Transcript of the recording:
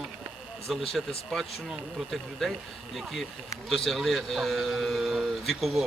Залишити спадщину про тих людей, які досягли вікового.